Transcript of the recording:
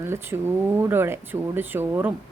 നല്ല ചൂടോടെ ചൂട് ചോറും.